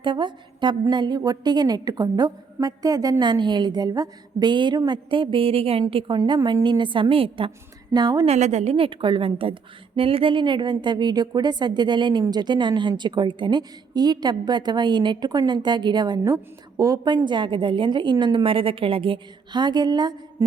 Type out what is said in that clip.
ಅಥವಾ ಟಬ್ನಲ್ಲಿ ಒಟ್ಟಿಗೆ ನೆಟ್ಟುಕೊಂಡು ಮತ್ತೆ ಅದನ್ನು ನಾನು ಹೇಳಿದೆ ಅಲ್ವಾ, ಬೇರು ಮತ್ತು ಬೇರಿಗೆ ಅಂಟಿಕೊಂಡ ಮಣ್ಣಿನ ಸಮೇತ ನಾವು ನೆಲದಲ್ಲಿ ನೆಟ್ಕೊಳ್ಳುವಂಥದ್ದು. ನೆಲದಲ್ಲಿ ನೆಡುವಂಥ ವೀಡಿಯೋ ಕೂಡ ಸದ್ಯದಲ್ಲೇ ನಿಮ್ಮ ಜೊತೆ ನಾನು ಹಂಚಿಕೊಳ್ತೇನೆ. ಈ ಟಬ್ ಅಥವಾ ಈ ನೆಟ್ಟುಕೊಂಡಂಥ ಗಿಡವನ್ನು ಓಪನ್ ಜಾಗದಲ್ಲಿ, ಅಂದರೆ ಇನ್ನೊಂದು ಮರದ ಕೆಳಗೆ ಹಾಗೆಲ್ಲ.